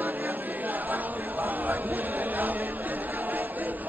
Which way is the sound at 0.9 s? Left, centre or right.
Right.